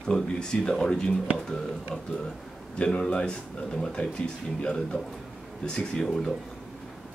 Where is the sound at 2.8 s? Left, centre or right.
Centre.